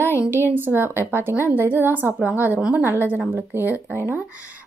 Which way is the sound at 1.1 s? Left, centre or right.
Right.